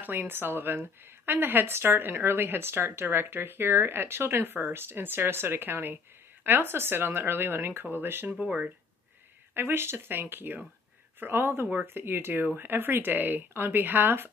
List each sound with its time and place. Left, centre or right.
0.0 s a woman's voice: right
8.4 s speech: centre
9.5 s a woman's voice: right